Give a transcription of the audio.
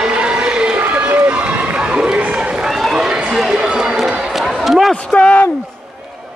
Mustang!